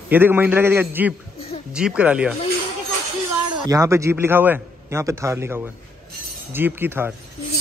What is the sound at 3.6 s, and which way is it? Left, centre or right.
A man's voice, centre.